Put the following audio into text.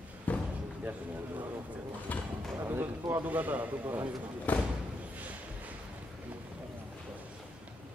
Była długa ta, długa.